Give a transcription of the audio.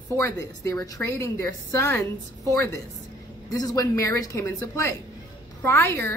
for this. They were trading their sons for this. This is when marriage came into play. Prior